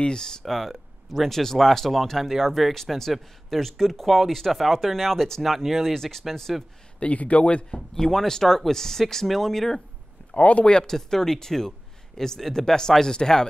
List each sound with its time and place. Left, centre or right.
0.0 s speech: left
0.5 s speech: centre
7.0 s speech: left
7.7 s speech: centre
10.3 s speech: left
10.6 s speech: left
10.9 s speech: centre